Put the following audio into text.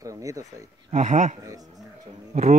Reunidos ahí. Ajá. Reunidos.